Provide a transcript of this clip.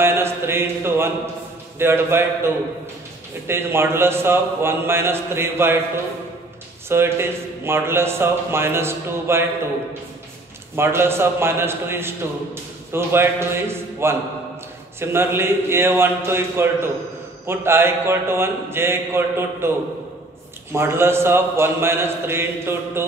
Minus 3 into 1 divided by 2. It is modulus of 1 minus 3 by 2. So it is modulus of minus 2 by 2. Modulus of minus 2 is 2. 2 by 2 is 1. Similarly, A12 equal to, put I equal to 1, j equal to 2. Modulus of 1 minus 3 into 2.